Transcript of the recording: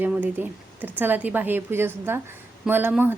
ते. तर चला, ती बाह्यपूजासुद्धा मला.